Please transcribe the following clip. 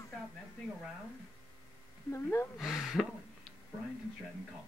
Stop messing around? Num num. Bryant and Stratton College.